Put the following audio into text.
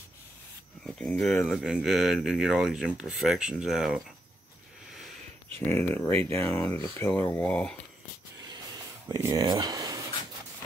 Looking good, looking good. Gonna get all these imperfections out. Smooth it right down onto the pillar wall. But yeah.